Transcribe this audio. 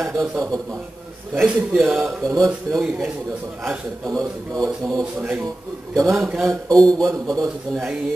كان صف 12. فعشت في المدرسة الثانوية في عسفيا صف 10، كان مدرسه أول اسمها مدرسه صناعية، كمان كانت أول مدرسه صناعية.